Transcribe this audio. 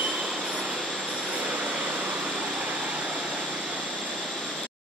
(no speech)